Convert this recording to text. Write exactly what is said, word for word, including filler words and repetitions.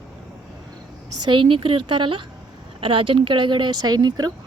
ಸೈನಿಕರು ಇರ್ತಾರಲ್ಲ, ರಾಜನ ಕೆಳಗಡೆ ಸೈನಿಕರು.